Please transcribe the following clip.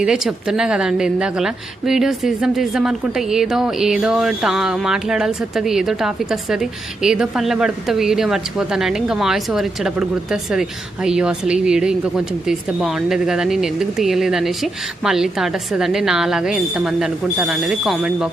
ఇదే చెప్తున్నా కదండి ఇందాకలా, వీడియోస్ తీద్దాం తీద్దాం అనుకుంటే ఏదో ఏదో మాట్లాడాల్సి వస్తుంది, ఏదో టాపిక్ వస్తుంది, ఏదో పనిలో పడిపోతే వీడియో మర్చిపోతానండి. ఇంకా వాయిస్ ఓవర్ ఇచ్చేటప్పుడు గుర్తొస్తుంది, అయ్యో అసలు ఈ వీడియో ఇంకా కొంచెం తీస్తే బాగుండేది కదా, నేను ఎందుకు తీయలేదు అనేసి మళ్ళీ థాట్ వస్తుందండి. నాలాగా ఎంతమంది అనుకుంటారు అనేది కామెంట్ బాక్స్.